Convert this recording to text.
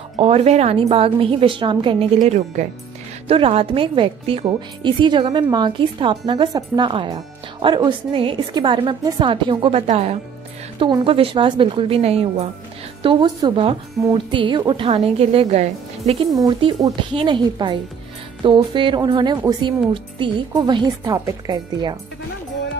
और वह रानी बाग में ही विश्राम करने के लिए रुक गए। तो रात में एक व्यक्ति को इसी जगह में माँ की स्थापना का सपना आया और उसने इसके बारे में अपने साथियों को बताया, तो उनको विश्वास बिल्कुल भी नहीं हुआ। तो वो सुबह मूर्ति उठाने के लिए गए, लेकिन मूर्ति उठ ही नहीं पाई। तो फिर उन्होंने उसी मूर्ति को वहीं स्थापित कर दिया।